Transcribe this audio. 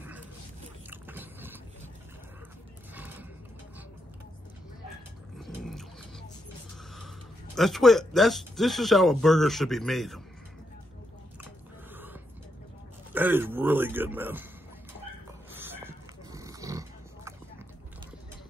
This is how a burger should be made. That is really good, man.